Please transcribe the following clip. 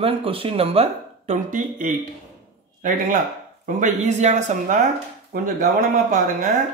Question number 28. ரைட்டுங்களா? ரொம்ப ஈஸியான சம் தான், கொஞ்சம் கவனமாக பாருங்கள்.